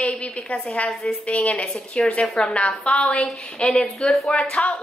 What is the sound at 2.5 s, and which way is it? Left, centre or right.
Speech, left.